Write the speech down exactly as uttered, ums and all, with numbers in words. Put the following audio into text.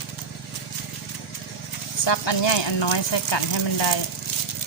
ซับอันใหญ่อันน้อยใส่กันให้มันได้